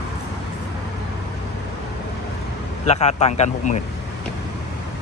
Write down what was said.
ราคาต่างกัน60,000